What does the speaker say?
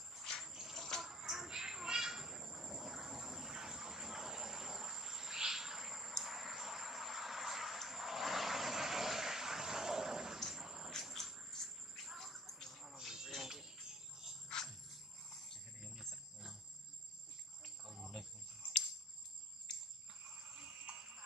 ចេះរៀនមានសត្វឃើញមនុស្ស។